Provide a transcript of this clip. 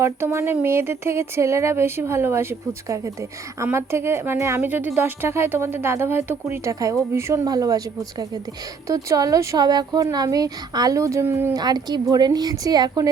বর্তমানে মেয়েদের থেকে ছেলেরা বেশি ভালোবাসে ফুচকা খেতে। আমার থেকে, মানে আমি যদি 10টা খাই, তোমাদের দাদাভাই তো 20টা খায়। ও ভীষণ ভালোবাসে ফুচকা খেতে। তো চলো সব এখন আমি আলু আর কি ভরে নিয়েছি এখন।